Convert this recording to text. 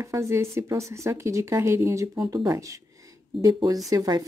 Fazer esse processo aqui de carreirinha de ponto baixo. Depois, você vai